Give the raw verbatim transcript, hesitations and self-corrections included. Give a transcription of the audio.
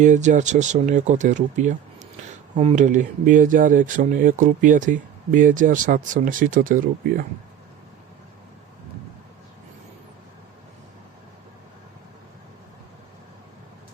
બે હજાર છસો ને એકોતેર રૂપિયા. અમરેલી બે હજાર એકસો ને એક રૂપિયાથી બે હજાર સાતસો ને સિત્તોતેર રૂપિયા.